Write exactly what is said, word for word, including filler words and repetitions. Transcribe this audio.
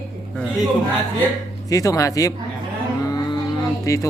เออ สี่ทุ่มห้าสิบ สี่ทุ่มห้าสิบอืมสี่ทุ่ม